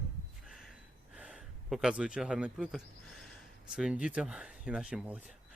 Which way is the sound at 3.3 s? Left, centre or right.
Centre.